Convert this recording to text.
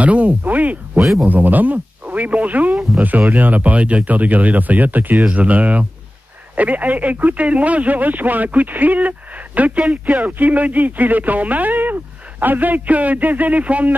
Allô? Oui. Oui, bonjour madame. Oui, bonjour. Monsieur Aurélien, l'appareil directeur des Galeries Lafayette, à qui ai-je l'honneur? Eh bien, écoutez, moi, je reçois un coup de fil de quelqu'un qui me dit qu'il est en mer avec des éléphants de